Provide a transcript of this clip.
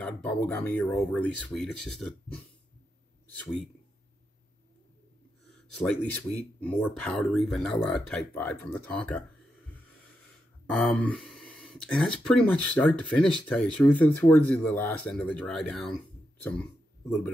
Not bubblegummy or overly sweet. It's just a sweet, slightly sweet, more powdery vanilla type vibe from the Tonka. And that's pretty much start to finish, to tell you the truth. And towards the last end of the dry down, a little bit